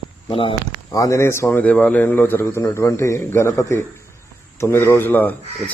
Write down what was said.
మన ఆంజనేయ స్వామి దేవాలయంలో జరుగుతున్నటువంటి గణపతి 9 రోజుల.